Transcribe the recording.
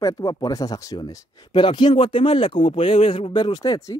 Petwa por esas acciones. Pero aquí en Guatemala, como puede ver usted, ¿sí?